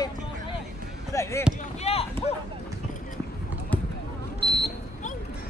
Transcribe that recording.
Đẩy đi.